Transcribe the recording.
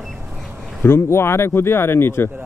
Room वो आ रहे, खुद ही आ रहे नीचे।